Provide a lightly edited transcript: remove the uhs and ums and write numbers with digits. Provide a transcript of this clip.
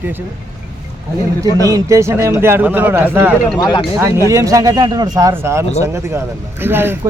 నీ ఇంటెన్షన్ ఏమిది అడుగుతున్నాడు అట్లా. నీదేం సంగతి అంటున్నాడు సార్. సార్ సంగతి కాదన్న. ఇక.